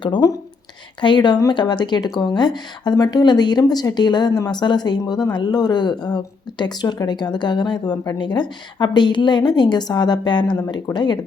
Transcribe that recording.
கைவிடாமல் வதக்கி எடுக்கோங்க. அது மட்டும் இல்லை, இந்த இரும்பு சட்டியில் அந்த மசாலா செய்யும்போது நல்ல ஒரு டெக்ஸ்டர் கிடைக்கும். அதுக்காக நான் இது பண்ணிக்கிறேன். அப்படி இல்லைன்னா நீங்கள் சாதா பேன் அந்த மாதிரி கூட எடுத்து.